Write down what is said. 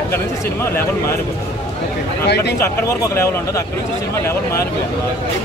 అక్కడ నుంచి cinema level మారిపోతుంది. అక్కడ నుంచి అక్కడ వరకు ఒక లెవెల్ ఉంటుంది, అక్కడ నుంచి సినిమా లెవెల్ మారిపోతుంది.